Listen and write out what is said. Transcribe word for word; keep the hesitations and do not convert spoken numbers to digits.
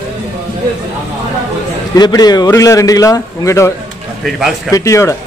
இது எப்படி ஒரு கிலோ ரெண்டு கிலோ உங்ககிட்ட பாக்ஸ் பெட்டியோட?